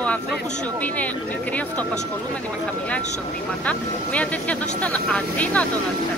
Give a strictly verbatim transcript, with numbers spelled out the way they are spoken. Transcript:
Ανθρώπους οι οποίοι είναι μικροί αυτοαπασχολούμενοι με χαμηλά εισοδήματα, μια τέτοια δόση ήταν αδύνατο να την